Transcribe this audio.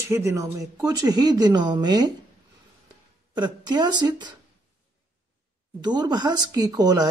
कुछ ही दिनों में प्रत्याशित दूरभाष की कॉल।